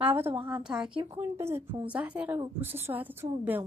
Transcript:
مواد با هم ترکیب کنید، بذارید 15 دقیقه رو پوست صورتتون بمونه.